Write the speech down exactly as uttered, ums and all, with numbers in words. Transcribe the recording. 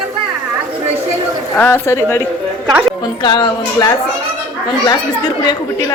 ಹಾ, ಸರಿ ನಡಿ. ಕಾಫಿ ಒಂದು ಕಾ ಒಂದು ಗ್ಲಾಸ್ ಒಂದು ಗ್ಲಾಸ್ ಬಿಸಿನೀರು ಕುಡಿಯೋಕ್ಕೂ ಬಿಟ್ಟಿಲ್ಲ.